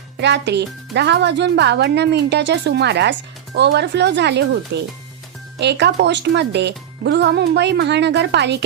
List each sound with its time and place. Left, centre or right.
0.2 s speech: right